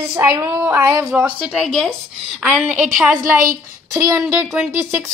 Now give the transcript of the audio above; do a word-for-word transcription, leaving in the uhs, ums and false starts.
I don't know, I have lost it, I guess, and it has like three hundred twenty-six.